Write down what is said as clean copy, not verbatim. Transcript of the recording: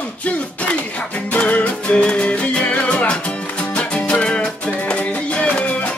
2, 3, happy birthday to you. Happy birthday to you.